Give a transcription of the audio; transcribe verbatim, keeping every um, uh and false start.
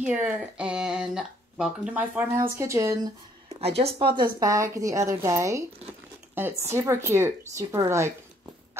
Here, and welcome to my farmhouse kitchen. I just bought this bag the other day and it's super cute, super like